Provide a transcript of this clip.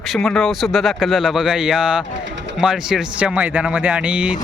लक्ष्मणराव सुद्धा दाखल झाला बघा या माळशिरसच्या मैदानामध्ये आणि.